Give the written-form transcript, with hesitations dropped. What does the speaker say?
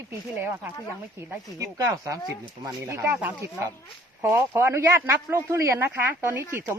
ปีที่แล้วอะค่ะที่ยังไม่ฉีดได้กี่ลูก 29 30เนี่ยประมาณนี้แหละครับ 29 30เนาะ ขออนุญาตนับลูกทุเรียนนะคะ ตอนนี้ฉีดสม